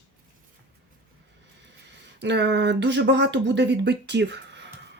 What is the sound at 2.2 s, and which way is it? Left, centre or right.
Speech, right.